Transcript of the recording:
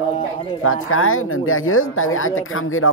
សត្វឆ្កែនៅផ្ទះយើងតែវាអាចទៅខំគេដល់។